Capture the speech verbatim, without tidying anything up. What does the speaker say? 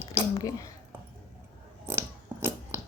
ಕ್ರೀಮ್ಗೆ.